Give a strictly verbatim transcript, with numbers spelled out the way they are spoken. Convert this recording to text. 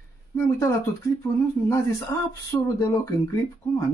M-am uitat la tot clipul, nu n-a zis absolut deloc în clip cum.